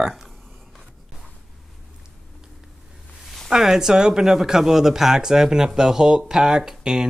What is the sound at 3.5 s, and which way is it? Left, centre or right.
Speech, centre.